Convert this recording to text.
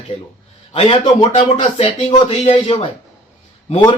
નાખેલું. અહીંયા તો મોટા મોટા સેટિંગો થઈ જાય છે ભાઈ. મોરબી.